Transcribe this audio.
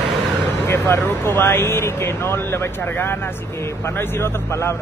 Que Farruko va a ir y que no le va a echar ganas y que, para no decir otras palabras.